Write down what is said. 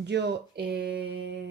Yo